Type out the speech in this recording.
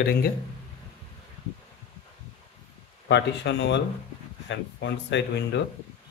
करेंगे। Partition wall and front side window.